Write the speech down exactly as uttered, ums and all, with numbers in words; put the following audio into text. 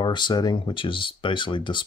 R setting, which is basically display.